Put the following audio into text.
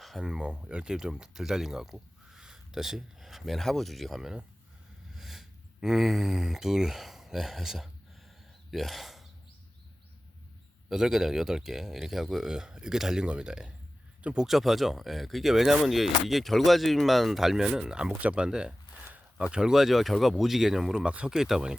한 뭐 10개 좀 덜 달린 것 같고, 다시 맨 하부 조직 하면은 둘, 네, 해서 예, 8개 달려, 8개 이렇게 하고 이렇게 달린 겁니다. 예. 좀 복잡하죠. 예, 그게 왜냐면 이게 결과지만 달면은 안 복잡한데 결과지와 결과 모지 개념으로 막 섞여 있다 보니까.